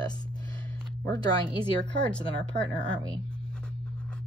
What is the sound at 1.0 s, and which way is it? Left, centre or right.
Speech, centre.